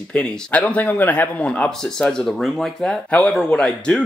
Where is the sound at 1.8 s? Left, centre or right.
Centre.